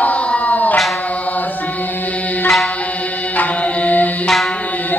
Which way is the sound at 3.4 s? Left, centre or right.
Left.